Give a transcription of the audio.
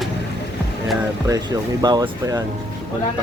Ayan, presyo. May bawas pa yan. Pumunta.